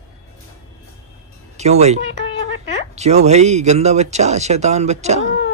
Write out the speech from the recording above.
क्यों भाई, क्यों भाई, गंदा बच्चा, शैतान बच्चा।